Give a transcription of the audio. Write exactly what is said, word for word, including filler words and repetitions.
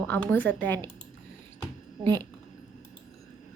เอามือสแตน เนะ